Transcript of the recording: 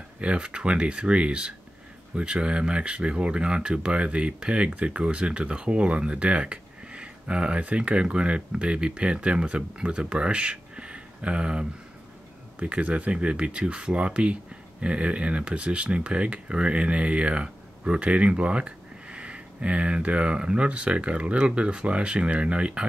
F-23s, which I am actually holding on to by the peg that goes into the hole on the deck. I think I'm going to maybe paint them with a brush, because I think they'd be too floppy in a positioning peg or in a rotating block. And I've noticed I got a little bit of flashing there. Now,